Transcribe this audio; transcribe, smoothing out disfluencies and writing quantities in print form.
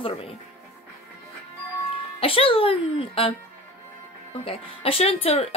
Me. I should learn, okay. I shouldn't.